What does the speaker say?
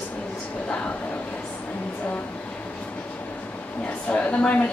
Just needed to put that out there, I guess. And yeah, so at the moment.